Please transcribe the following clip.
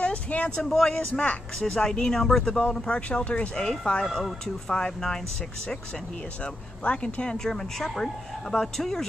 This handsome boy is Max. His ID number at the Baldwin Park Shelter is A5025966, and he is a black and tan German Shepherd, about 2 years